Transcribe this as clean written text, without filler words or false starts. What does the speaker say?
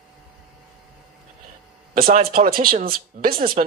Besides politicians, businessmen.